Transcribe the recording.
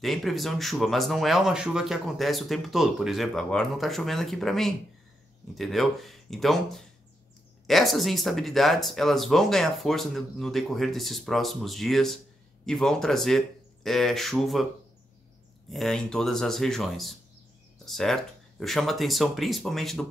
Tem previsão de chuva, mas não é uma chuva que acontece o tempo todo. Por exemplo, agora não está chovendo aqui para mim, entendeu? Então, essas instabilidades, elas vão ganhar força no decorrer desses próximos dias e vão trazer chuva em todas as regiões, tá certo? Eu chamo a atenção principalmente do